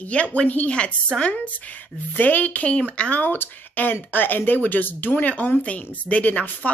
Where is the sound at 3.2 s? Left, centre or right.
Left.